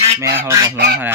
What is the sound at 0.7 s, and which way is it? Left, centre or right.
Speech, right.